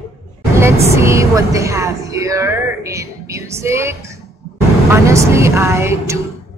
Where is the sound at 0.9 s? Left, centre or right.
Centre.